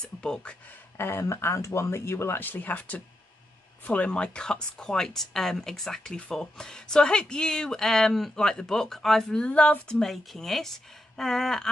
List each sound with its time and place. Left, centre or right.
0.0 s speech: centre
0.9 s speech: left
2.3 s speech: left; by 9.5 s centre
9.5 s speech: centre